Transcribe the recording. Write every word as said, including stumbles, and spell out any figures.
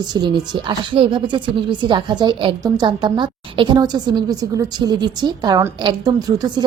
ছিলে নিচ্ছি। আসলে এইভাবে যে সিমের বিচি রাখা যায় একদম জানতাম না। এখানে হচ্ছে সিমের বিচিগুলো ছিলে দিচ্ছি, কারণ একদম দ্রুত ছিলে।